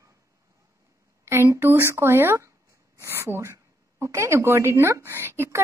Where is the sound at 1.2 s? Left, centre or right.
Right.